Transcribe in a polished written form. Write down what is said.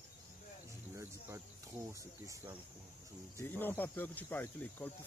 Je ne leur dis pas trop ce que je fais en cours. Et ils n'ont pas peur que tu peux arrêter l'école pour